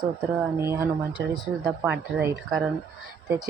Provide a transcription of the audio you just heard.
स्तोत्र आणि हनुमान चालीसासुद्धा पाठ राहील, कारण त्याची.